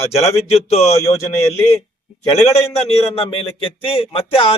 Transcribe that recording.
ಜಲವಿದ್ಯುತ್ ಯೋಜನೆಯಲ್ಲಿ ಕೆಳಗಡೆಯಿಂದ ನೀರನ್ನ ಮೇಲಕ್ಕೆತ್ತಿ ಮತ್ತೆ ಆ